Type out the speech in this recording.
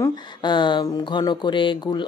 ঘন করে গুল।